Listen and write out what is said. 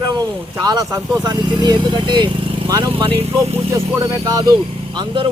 చాలా సంతోషాన్ని ఇచ్చింది. ఎందుకంటే మనం మన ఇంట్లో పూజ చేసుకోవడమే కాదు, అందరూ.